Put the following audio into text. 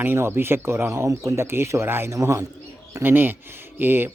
પાણીનો અભિષેક કરવાનો. ઓમ કુંદકેશ્વરાય નમઃ. અને એ.